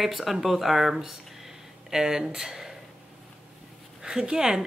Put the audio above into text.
On both arms, and again,